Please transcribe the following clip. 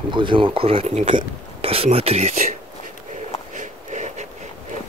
Будем аккуратненько посмотреть.